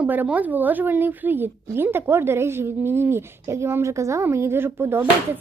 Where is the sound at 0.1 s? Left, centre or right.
Right.